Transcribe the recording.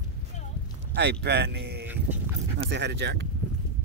Hi, Penny. Want to say hi to Jack?